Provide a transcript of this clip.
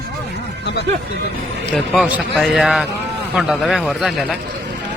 तर पाहू शकता, या खोंडाचा व्यवहार झालेला आहे.